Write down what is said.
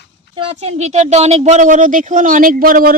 দেখতে পাচ্ছেন ভিতরটা অনেক বড় বড়, দেখুন অনেক বড় বড়।